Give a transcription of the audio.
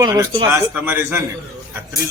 પણ વસ્તુમાં છાશ તમારી છે ને આ ત્રીજો.